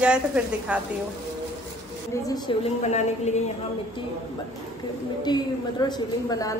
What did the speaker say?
जाए तो फिर दिखाती हूँ। लीजिए, शिवलिंग बनाने के लिए यहाँ मिट्टी मतलब शिवलिंग बना।